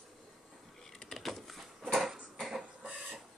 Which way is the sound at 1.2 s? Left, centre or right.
Centre.